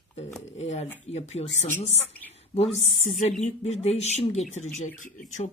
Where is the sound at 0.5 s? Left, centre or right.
Left.